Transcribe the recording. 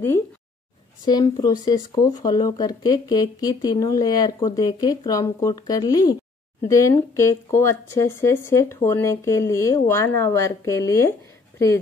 दी। Same process को follow करके cake की तीनों लेयर को देके क्रम कोट कर ली। Then cake को अच्छे से सेट होने के लिए 1 आवर के लिए फ्रिज।